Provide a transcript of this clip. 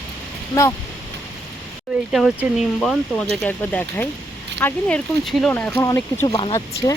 নাও। তো এইটা হচ্ছে নিমবন, তোমাদেরকে একবার দেখাই। আগে না এরকম ছিল না, এখন অনেক কিছু বানাচ্ছে।